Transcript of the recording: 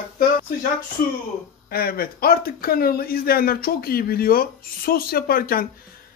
Da sıcak su. Evet, artık kanalı izleyenler çok iyi biliyor. Sos yaparken